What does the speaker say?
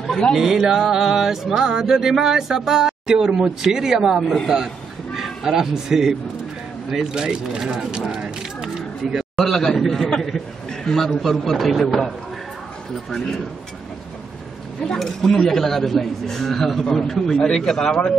नीलास्मादुदिमा सपा और मुच्छीर्यमामृतात्। आराम से महेश भाई, हाँ बस ठीक है। और लगाई मार ऊपर ऊपर कैले हुआ। थोड़ा पानी। कुन्नू भैया के लगा देला इसे। अरे कितना बड़ा।